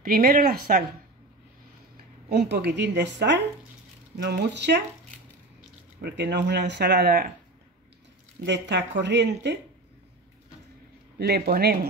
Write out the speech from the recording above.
Primero la sal. Un poquitín de sal, no mucha, porque no es una ensalada de estas corrientes. Le ponemos.